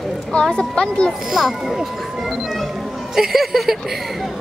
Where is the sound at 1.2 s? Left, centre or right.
Centre.